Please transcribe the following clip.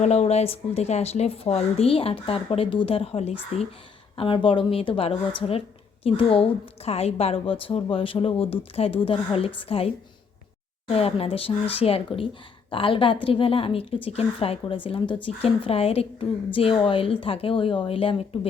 ওরা স্কুল থেকে আসলে ফল দিই আর তারপরে দুধ আর হরলিক্স দিই। আমার বড় মেয়ে তো 12 বছরের, কিন্তু ও খায়, 12 বছর বয়স হলো ও দুধ খায়, দুধ আর হরলিক্স খায়। তাই আপনাদের সঙ্গে শেয়ার করি। কাল রাত্রিবেলা আমি একটু চিকেন ফ্রাই করেছিলাম, তো চিকেন ফ্রাইয়ের একটু যে অয়েল থাকে ওই অয়েলে আমি একটু।